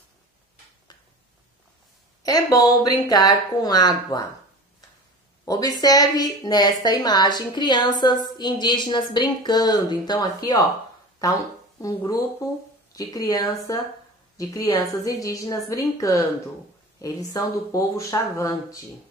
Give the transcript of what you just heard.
É bom brincar com água. Observe nesta imagem crianças indígenas brincando. Então aqui, ó, tá um grupo de crianças indígenas brincando. Eles são do povo Xavante.